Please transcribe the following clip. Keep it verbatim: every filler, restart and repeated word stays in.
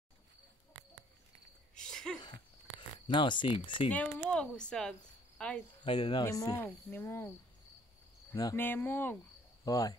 Now sing, sing. Ne mogu sad. Ajde. Ajde, now sing. Ne Mogu, ne mogu. No. Ne mogu. Why?